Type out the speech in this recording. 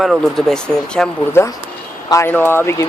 Olurdu beslenirken burada. Aynı o abi gibi.